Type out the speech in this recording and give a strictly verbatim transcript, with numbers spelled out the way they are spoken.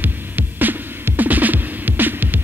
(no speech)